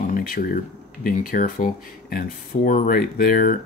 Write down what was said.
Want to make sure you're being careful. And 4 right there.